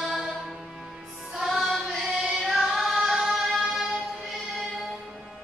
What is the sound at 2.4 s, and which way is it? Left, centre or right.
Music, centre.